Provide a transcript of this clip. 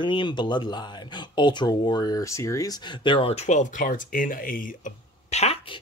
Bloodline Ultra Warrior Series. There are 12 cards in a pack.